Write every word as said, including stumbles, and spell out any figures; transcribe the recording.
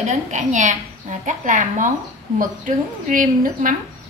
Đến cả nhà à, cách làm món mực trứng rim nước mắm.